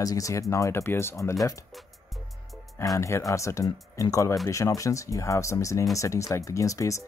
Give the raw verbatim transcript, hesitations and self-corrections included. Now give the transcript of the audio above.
As you can see here, now it appears on the left. And here are certain in-call vibration options. You have some miscellaneous settings like the game space.